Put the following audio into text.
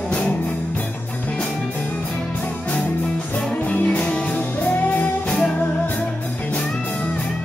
7 years of bad luck.